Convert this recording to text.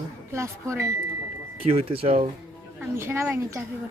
Class 4-এ। কি হইতে চাও? আমি সেনাবাহিনীর চাকরি।